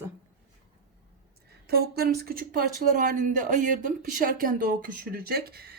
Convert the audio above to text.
Tavuklarımızı küçük parçalar halinde ayırdım. Pişerken de o küçülecek.